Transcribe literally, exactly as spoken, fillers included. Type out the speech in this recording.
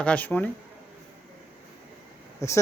আকাশমণি। দেখছেন?